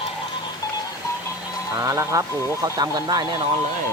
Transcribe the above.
เอาละครับโอ้โหเขาจำกันได้แน่นอนเลย